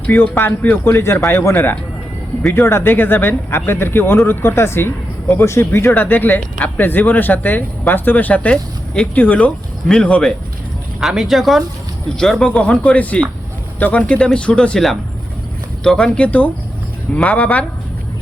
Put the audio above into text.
প্রিয় পান প্রিয় কলিজার ভাই বোনেরা, ভিডিওটা দেখে যাবেন। আপনাদেরকে অনুরোধ করতেছি, অবশ্যই ভিডিওটা দেখলে আপনার জীবনের সাথে বাস্তবের সাথে একটি হলেও মিল হবে। আমি যখন জন্মগ্রহণ করেছি তখন কিন্তু আমি ছোটো ছিলাম, তখন কিন্তু মা বাবার